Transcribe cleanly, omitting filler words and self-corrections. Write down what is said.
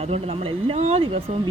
അതുകൊണ്ട് നമ്മൾ എല്ലാ ദിവസവും.